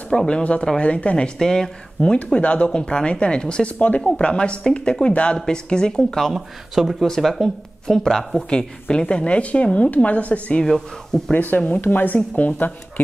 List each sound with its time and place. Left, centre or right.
0.1 s speech: centre
0.4 s a woman's voice: left
2.0 s a woman's voice: left; by 6.3 s centre
6.3 s speech: centre
8.5 s a woman's voice: centre
11.1 s speech: centre
11.5 s speech: left